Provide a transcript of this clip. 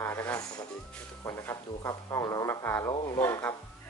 นะครับสวัสดีทุกคนนะครับดูครับห้องน้องนภาโล่งๆครับ